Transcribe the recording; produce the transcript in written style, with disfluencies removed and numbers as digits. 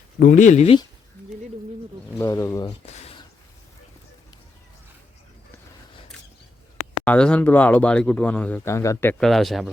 ડુંગળી લીલી, બરોબર. આ તો છે ને પેલો આળો બાળી કૂટવાનો છે, કારણ કે આ ટ્રેક્ટર આવશે આપણે.